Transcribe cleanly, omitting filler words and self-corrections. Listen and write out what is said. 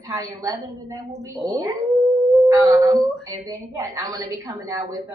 Italian leather that will be in. And then, yeah, I'm going to be coming out with